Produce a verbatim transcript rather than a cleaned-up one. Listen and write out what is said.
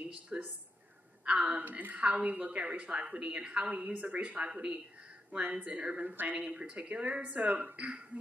This um, and how we look at racial equity and how we use a racial equity lens in urban planning in particular. So.